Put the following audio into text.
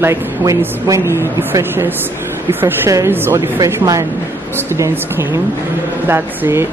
Like when the freshers or the freshman students came, that's it.